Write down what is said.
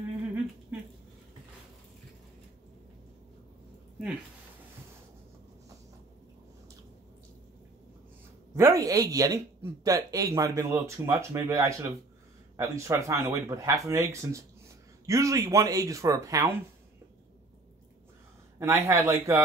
Very eggy. I think that egg might have been a little too much. Maybe I should have at least tried to find a way to put half an egg, since usually one egg is for a pound. And I had like